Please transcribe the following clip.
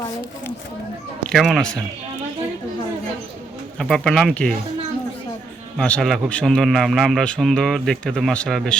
কেমন আছেন আপু? আপনার নাম কি? মাশাআল্লাহ, খুব সুন্দর নাম। নামটা সুন্দর, দেখতে তো মাশাআল্লাহ বেশ।